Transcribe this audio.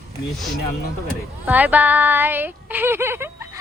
मी एसटीने आलो नव्हतो का रे? Bye bye.